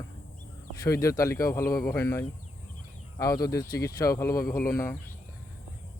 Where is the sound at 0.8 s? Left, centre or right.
Centre.